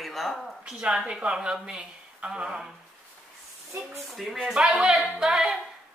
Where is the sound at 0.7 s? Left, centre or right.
Centre.